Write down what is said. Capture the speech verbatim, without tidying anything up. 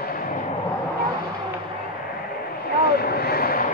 No.